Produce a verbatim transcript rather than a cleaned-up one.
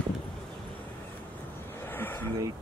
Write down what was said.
Continue.